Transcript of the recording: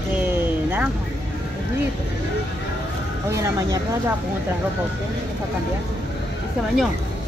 De naranja. Hoy en la mañana ya con otra ropa usted, se fue a cambiar. ¿Y se bañó?